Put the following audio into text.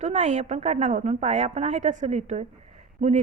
तो नाही, आपण काढणार आहोत, म्हणून पाया आपण आहे तसं लिहितोय. गुणिले.